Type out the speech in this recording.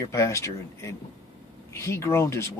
Pastor, and he groaned as